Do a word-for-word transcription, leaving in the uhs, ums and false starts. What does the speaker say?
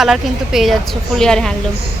Colour কিন্তু পেয়ে যাচ্ছ ফুলিয়ার হ্যান্ডলুম।